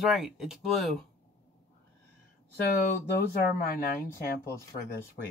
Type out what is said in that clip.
Right, it's blue. So those are my 9 samples for this week.